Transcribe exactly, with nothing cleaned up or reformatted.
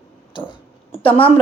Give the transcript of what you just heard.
તમામ.